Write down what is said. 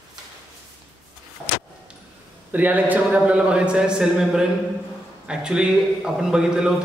तर या लेक्चरमध्ये आपल्याला बघायचं आहे sale membrane. Actually आपण बघितलेलं होतं.